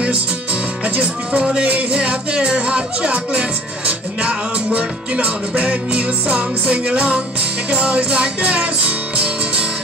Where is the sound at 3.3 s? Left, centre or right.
Right.